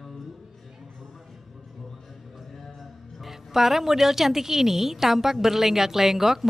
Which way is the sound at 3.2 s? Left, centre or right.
Centre.